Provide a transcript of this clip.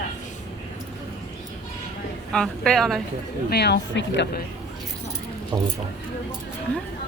อ่ะเป๊ะอะไร ไม่เอาไม่กินกาแฟ สองสอง